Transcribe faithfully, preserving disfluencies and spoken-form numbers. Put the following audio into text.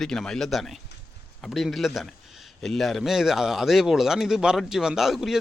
இருக்கணுமா? இல்லை தானே, அப்படின்னு இல்லை தானே. எல்லாருமே இது அ- அதே போல தான் இது வறட்சி வந்தால் அதுக்குரிய.